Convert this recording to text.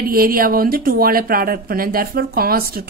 ஏரியாவை வந்து டூவால ப்ராடக்ட் பண்ணேன். Therefore cost.